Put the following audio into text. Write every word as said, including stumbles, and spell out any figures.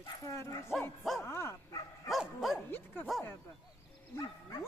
Хороший цапик, борідка в тебе і.